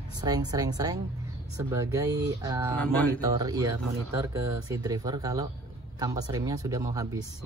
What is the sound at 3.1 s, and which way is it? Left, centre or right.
Speech, centre.